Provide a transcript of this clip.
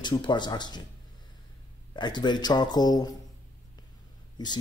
2 parts oxygen. Activated charcoal. You see.